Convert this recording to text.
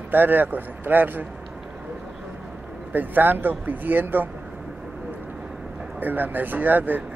A concentrarse, pensando, pidiendo en la necesidad de